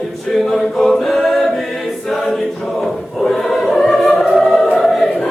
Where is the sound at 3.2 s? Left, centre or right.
Centre.